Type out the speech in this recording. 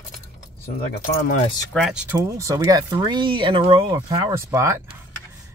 As soon as I can find my scratch tool. So we got 3 in a row of Power Spot.